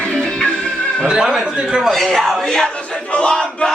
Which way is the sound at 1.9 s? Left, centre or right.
Centre.